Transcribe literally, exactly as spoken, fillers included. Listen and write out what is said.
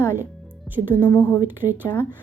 Далі, чи до нового відкриття.